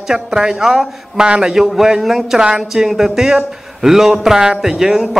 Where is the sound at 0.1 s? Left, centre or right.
Centre.